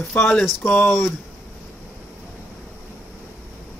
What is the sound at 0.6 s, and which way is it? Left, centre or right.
Speech, left.